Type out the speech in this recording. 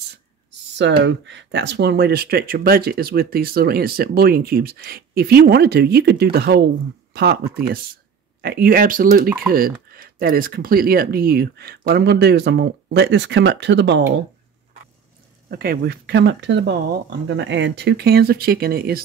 So that's one way to stretch your budget, is with these little instant bouillon cubes. If you wanted to, you could do the whole pot with this. You absolutely could. That is completely up to you. What I'm going to do is I'm going to let this come up to the boil. Okay, we've come up to the boil. I'm going to add 2 cans of chicken. It is